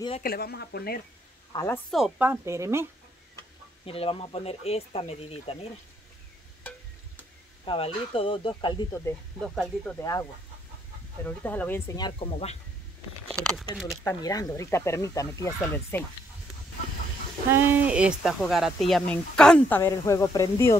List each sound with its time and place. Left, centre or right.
0.2 s speech: left
1.5 s speech: centre
1.9 s a woman's voice: centre
3.8 s speech: left
7.6 s speech: left
11.2 s speech: centre; by 12.5 s left
14.0 s speech: centre
17.5 s speech: centre